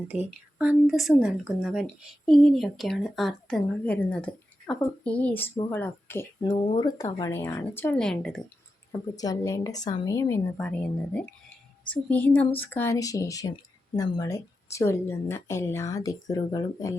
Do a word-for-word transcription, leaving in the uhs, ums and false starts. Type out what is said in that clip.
അന്തസ്സ് നൽകുന്നവൻ, ഇങ്ങനെയൊക്കെയാണ് അർത്ഥങ്ങൾ വരുന്നത്. അപ്പം ഈ ഇസ്മുകളൊക്കെ നൂറ് തവണയാണ് ചൊല്ലേണ്ടത്. അപ്പോൾ ചൊല്ലേണ്ട സമയമെന്ന് പറയുന്നത് സുബ്ഹി നമസ്കാര ശേഷം നമ്മൾ ചൊല്ലുന്ന എല്ലാ ദിക്റുകളും.